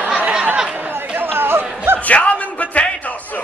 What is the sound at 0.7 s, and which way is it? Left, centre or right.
Chatter, right.